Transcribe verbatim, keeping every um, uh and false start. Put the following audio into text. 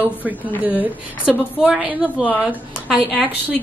Freaking good. So before I end the vlog, I actually